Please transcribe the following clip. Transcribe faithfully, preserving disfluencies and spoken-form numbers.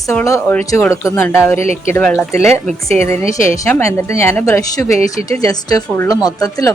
ഒഴിച്ചു കൊടുക്കുന്നുണ്ട് ആ ഒരു ലിക്വിഡ് വെള്ളത്തിൽ മിക്സ് ചെയ്തതിന് ശേഷം. എന്നിട്ട് ഞാൻ ബ്രഷ് ഉപയോഗിച്ചിട്ട് ജസ്റ്റ് ഫുള്ള് മൊത്തത്തിൽ.